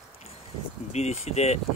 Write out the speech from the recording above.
Birisi de.